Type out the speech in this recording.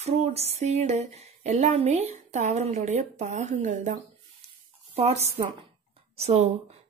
Fruits, seed எல்லாமே தாவரங்களுடைய பாகங்கள் தான், பார்ட்ஸ் தான். ஸோ.